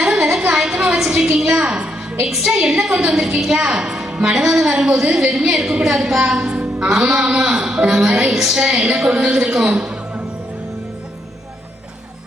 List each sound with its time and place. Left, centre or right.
0.0 s a sound: centre
1.1 s a woman's voice: centre
8.3 s a woman's voice: centre